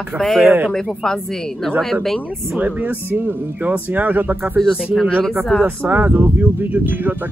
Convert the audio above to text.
Café, eu também vou fazer. Não é bem assim. Não é bem assim. Então, assim, ah, o JK fez assim, o JK fez assado, eu vi o vídeo aqui do JK.